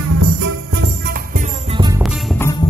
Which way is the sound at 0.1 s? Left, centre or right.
Right.